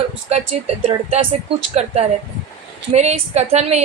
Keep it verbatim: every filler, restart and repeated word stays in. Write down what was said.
उसका चित्त दृढ़ता से कुछ करता रहता है। मेरे इस कथन में।